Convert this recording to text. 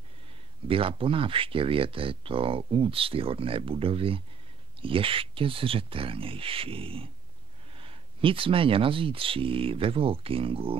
Byla po návštěvě této úctyhodné budovy ještě zřetelnější. Nicméně nazítří ve Wokingu.